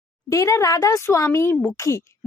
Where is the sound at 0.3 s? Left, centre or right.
Left.